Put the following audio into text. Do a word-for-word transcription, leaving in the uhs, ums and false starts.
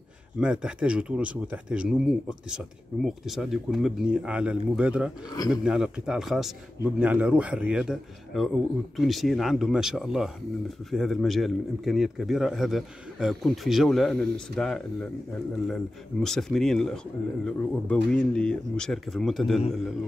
ما تحتاجه تونس هو تحتاج نمو اقتصادي، نمو اقتصادي يكون مبني على المبادرة، مبني على القطاع الخاص، مبني على روح الريادة. والتونسيين عندهم ما شاء الله في هذا المجال من إمكانيات كبيرة. هذا كنت في جولة أنا لاستدعاء المستثمرين الأوروبيين للمشاركة في المنتدى.